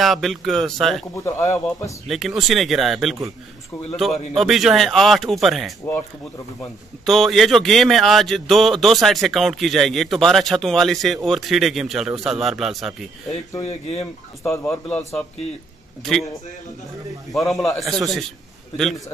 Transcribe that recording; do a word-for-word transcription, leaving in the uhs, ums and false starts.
बिल्कुल। कबूतर आया वापस, लेकिन उसी ने गिराया बिल्कुल। उसको तो अभी जो है आठ ऊपर हैं, वो आठ कबूतर अभी बंद। तो ये जो गेम है आज दो दो साइड से काउंट की जाएगी, एक तो बारह छतों वाली से और three day game चल रहा है उस्ताद वार बिलाल साहब की। एक तो ये गेम उस्ताद वार बिलाल साहब की जो बारामूला एसोसिएशन।